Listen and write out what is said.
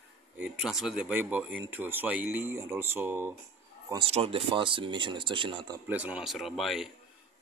He translated the Bible into Swahili and also constructed the first mission station at a place known as Rabai.